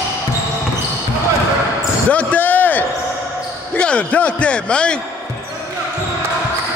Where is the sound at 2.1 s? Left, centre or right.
Left.